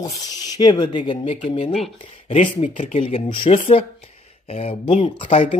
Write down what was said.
Шебі деген мекеменің ресми тіркелген мүшесі. Бұл Қытайдың.